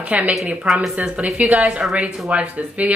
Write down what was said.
I can't make any promises, but if you guys are ready to watch this video,